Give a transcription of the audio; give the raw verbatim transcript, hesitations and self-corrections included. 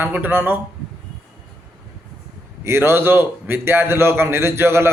అనుకుంటున్నాను? ఈరోజు విద్యార్థి లోకం, నిరుద్యోగుల.